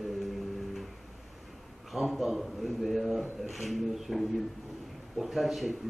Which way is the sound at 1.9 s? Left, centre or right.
Centre.